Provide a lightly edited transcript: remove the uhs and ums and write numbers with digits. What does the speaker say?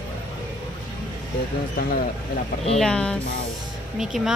Es donde están el apartado de Mickey Mouse. Mickey.